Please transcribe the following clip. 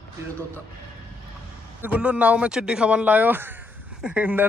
ये तोता। गुल्लू नाव में चिड्डी खवन लायो। इंडन।